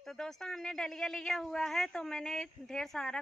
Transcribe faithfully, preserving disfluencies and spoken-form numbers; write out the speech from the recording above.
तो दोस्तों हमने डलिया लिया हुआ है, तो मैंने ढेर सारा।